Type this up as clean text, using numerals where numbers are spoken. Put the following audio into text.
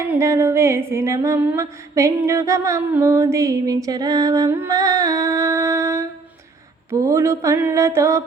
దండలు వేసిన మమ్మ మెండుగా మమ్ము దీవించరావమ్మా. పూలు పండ్లతో.